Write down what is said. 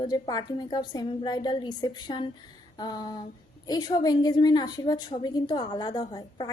যে party makeup, semi bridal, reception, এইসব engagement, আশীর্বাদ সবই কিন্তু আলাদা হয়।